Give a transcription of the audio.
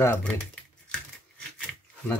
Abri.